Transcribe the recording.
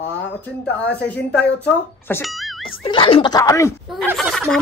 80, 68. Sa laling bataan ni. Sus,